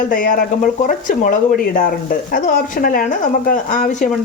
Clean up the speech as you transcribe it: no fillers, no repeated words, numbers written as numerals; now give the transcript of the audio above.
തയ്യാറാക്കുമ്പോൾ കുറച്ച് മുളക് പൊടി ഇടാറുണ്ട്. അത് ഓപ്ഷണലാണ്, നമുക്ക് ആവശ്യമുണ്ടെങ്കിൽ.